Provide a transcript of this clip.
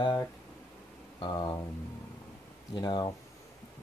Back. You know,